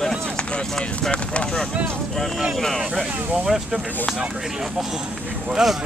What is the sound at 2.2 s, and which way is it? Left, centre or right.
Speech, centre.